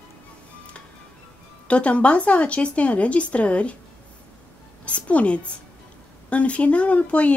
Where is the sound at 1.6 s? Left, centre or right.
Left.